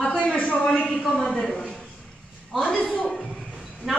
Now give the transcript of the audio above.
Ako imaš ovoliki komad drva. Onda su